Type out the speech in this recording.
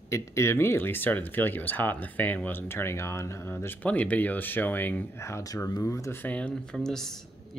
It immediately started to feel like it was hot and the fan wasn't turning on. There's plenty of videos showing how to remove the fan from this.